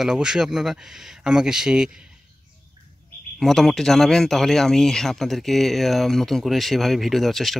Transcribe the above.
তাহলে অবশ্যই আপনারা আমাকে সেই মতামতটি জানাবেন, তাহলে আমি আপনাদেরকে নতুন করে সেভাবে ভিডিও দেওয়ার চেষ্টা।